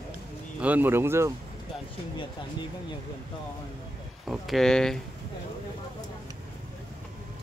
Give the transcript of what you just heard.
Hơn một đống rơm. Toàn xuyên Việt, toàn đi các nhà vườn to. Ok.